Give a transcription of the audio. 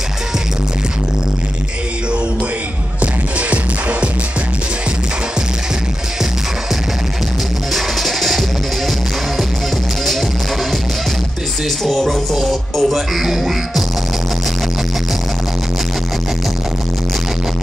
808. This is 404 over.